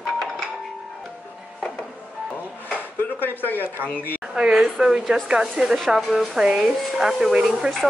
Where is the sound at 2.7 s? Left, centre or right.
Left.